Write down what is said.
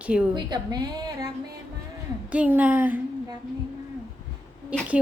คิว คุยกับแม่รักแม่มาก จริงนะ รักแม่มาก อีคิว.